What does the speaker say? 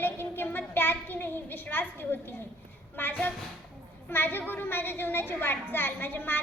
लेकिन किंमत प्यार की नहीं, विश्वास की होती है. माझे गुरु माझ्या जीवनाची वाटचाल, माझे.